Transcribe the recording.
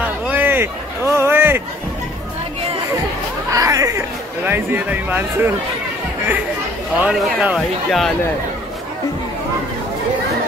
ओए ओए गाइस ये रहा हिमांशु। और बता भाई क्या हाल है?